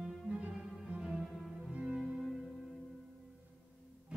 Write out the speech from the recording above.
(no speech)